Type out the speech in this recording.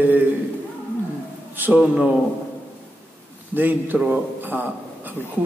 Sono dentro a alcuni.